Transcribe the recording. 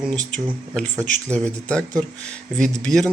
Повністю альфа-чутливий детектор, відбірний.